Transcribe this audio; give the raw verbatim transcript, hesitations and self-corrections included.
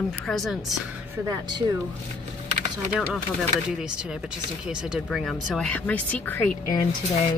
Presents for that too. So I don't know if I'll be able to do these today, but just in case I did bring them. So I have my SeaCrate in today.